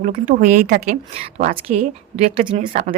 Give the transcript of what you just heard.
কিন্তু হয়েই থাকে। তো আজকে দু একটা জিনিস আপনাদের।